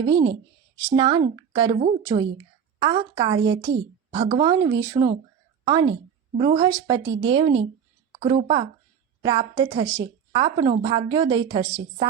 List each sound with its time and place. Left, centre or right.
0.0 s a woman's voice: centre